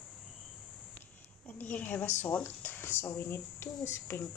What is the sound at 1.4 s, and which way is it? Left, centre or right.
A woman's voice, left.